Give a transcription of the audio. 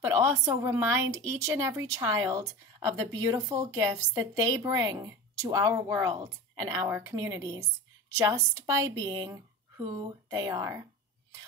But also remind each and every child of the beautiful gifts that they bring to our world and our communities just by being who they are.